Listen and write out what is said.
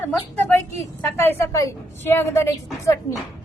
मस्त पैकी सकाळी सकाळी शेंगदाण्याची चटणी.